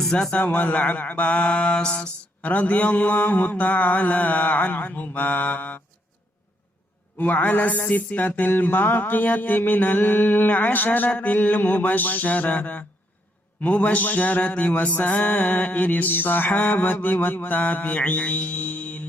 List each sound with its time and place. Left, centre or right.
0.0 s a man's voice: centre
0.3 s speech: left
7.2 s speech: left